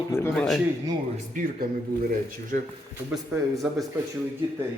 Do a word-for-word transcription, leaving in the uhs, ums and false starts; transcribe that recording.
Тут Немає. Речей нових, з бірками були речі, вже обезпе- забезпечили дітей.